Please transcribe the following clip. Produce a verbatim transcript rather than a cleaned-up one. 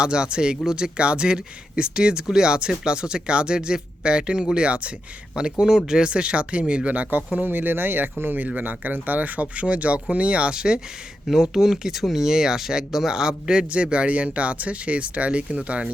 কাজ আছে, এগুলো যে কাজের স্টিচগুলি আছে, প্লাস হচ্ছে কাজের যে প্যাটার্নগুলি আছে, মানে কোনো ড্রেসের সাথেই মিলবে না, কখনও মিলে নাই, এখনও মিলবে না। কারণ তারা সবসময় যখনই আসে নতুন কিছু নিয়েই আসে, একদম আপডেট যে ভ্যারিয়েন্টটা আছে সেই স্টাইলেই কিন্তু তারা।